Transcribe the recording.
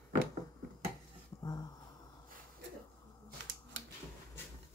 와.